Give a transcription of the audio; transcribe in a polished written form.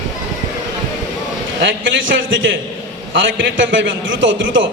1 minute শেষ দিকে, আরেক মিনিট টাইম পাইবেন, দ্রুত দ্রুত।